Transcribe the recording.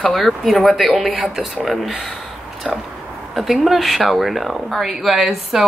Color. You know what? They only had this one. So I think I'm gonna shower now. All right, you guys, so